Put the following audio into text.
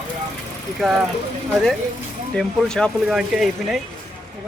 ఇక అదే టెంపుల్ షాపులుగా అంటే అయిపోయినాయి.